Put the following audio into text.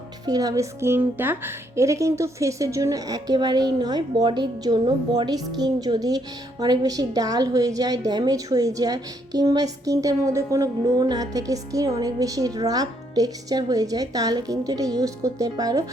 Feel হবে স্কিনটা। এটা কিন্তু ফেসের জন্য একেবারেই নয়, বডির জন্য। বডি স্কিন যদি অনেক বেশি ডাল হয়ে যায়, ড্যামেজ হয়ে যায়, কিংবা স্কিনটার মধ্যে কোনো গ্লো না থাকে, স্কিন অনেক বেশি রাফ টেক্সচার হয়ে যায়, তাহলে কিন্তু এটা ইউজ করতে পারো।